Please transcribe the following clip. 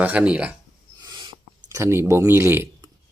ว่าคันนี้ล่ะ คันนี้บ่มีเลข